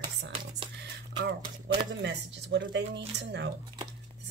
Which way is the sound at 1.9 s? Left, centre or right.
Right.